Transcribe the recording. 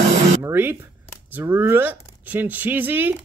Mareep, Zorua, Chinchou.